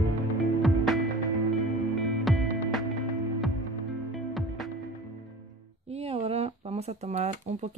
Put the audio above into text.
Y ahora vamos a tomar un poquito.